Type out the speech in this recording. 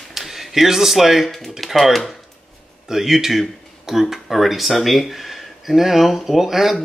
Here's the sleigh with the card the YouTube group already sent me. And now we'll add